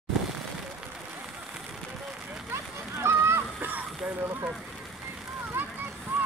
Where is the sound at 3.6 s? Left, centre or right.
Right.